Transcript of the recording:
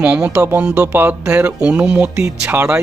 মমতা বন্দ্যোপাধ্যায়ের অনুমতি ছাড়াই।